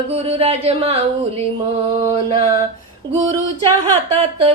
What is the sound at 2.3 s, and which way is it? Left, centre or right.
Music, right.